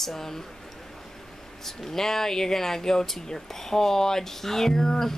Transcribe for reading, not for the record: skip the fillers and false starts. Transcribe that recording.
So now you're gonna go to your pod here.